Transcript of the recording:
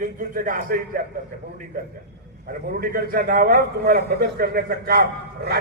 जिंतूरचे का असं विचारतात त्या बोर्डीकरच्या, आणि बोर्डीकरच्या नावावर तुम्हाला मदत करण्याचं काम.